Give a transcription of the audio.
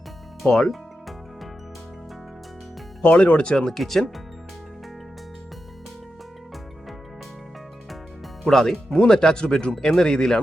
Hall, ഹാളിനോട് ചേർന്ന് kitchen, കൂടാതെ 3 attached bedroom എന്ന രീതിയിലാണ്.